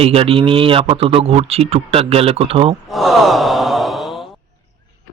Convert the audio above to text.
এই গাড়ি নিয়েই আপাতত ঘুরছি টুকটাক গেলে কোথাও।